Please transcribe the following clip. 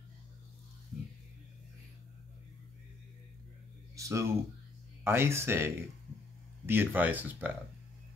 So I say the advice is bad.